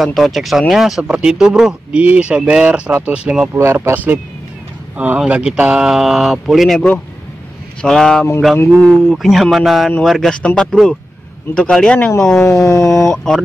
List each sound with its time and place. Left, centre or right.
0.0 s speech: centre
3.5 s speech: right; by 6.8 s centre
7.8 s speech: centre
12.4 s a sound: left
13.1 s speech: centre